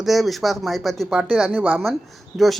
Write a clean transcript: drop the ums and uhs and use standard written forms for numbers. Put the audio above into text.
विश्वास माहिपती पाटील आणि वामन जोशी.